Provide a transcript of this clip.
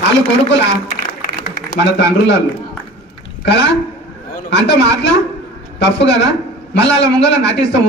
వాళ్ళు కొడుకులా? మన తండ్రులు కదా. అంత మాటలా తప్పు కదా. మళ్ళీ వాళ్ళ ముంగల నటిస్తాం.